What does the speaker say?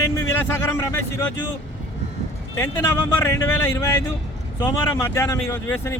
నేను మీ విలాసాగరం రమేష్. ఈరోజు 10th November 2025 సోమవారం మధ్యాహ్నం ఈరోజు వేసిన.